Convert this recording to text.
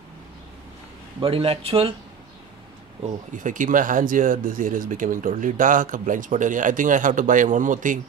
But in actual, oh, if I keep my hands here, this area is becoming totally dark, a blind spot area. I think I have to buy one more thing.